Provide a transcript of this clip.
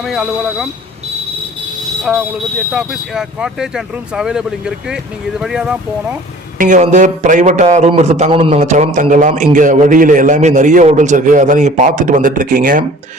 அலுவலகம் உங்களுக்கு வந்து head office, cottage and rooms available இங்கே இருக்குது. நீங்கள் இது வழியாக தான் போகணும். நீங்கள் வந்து ப்ரைவேட்டாக ரூம் எடுத்து தங்கணும்னு நினச்சாலும் தங்கலாம். இங்கே வழியில் எல்லாமே நிறைய ஹோட்டல்ஸ் இருக்குது. அதான் நீங்கள் பார்த்துட்டு வந்துட்டு இருக்கீங்க.